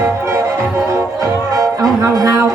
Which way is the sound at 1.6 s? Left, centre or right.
Right.